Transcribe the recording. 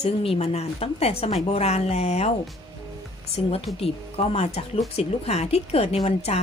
ซึ่งมีมานานตั้งแต่สมัยโบราณแล้ว ซึ่งวัตถุดิบก็มาจากลูกศิษย์ลูกหาที่เกิดในวันจันทร์